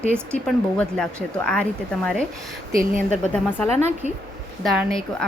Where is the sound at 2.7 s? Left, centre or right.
Right.